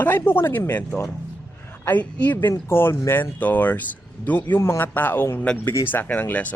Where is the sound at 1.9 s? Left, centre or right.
Left.